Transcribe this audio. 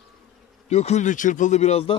Döküldü, çırpıldı biraz da.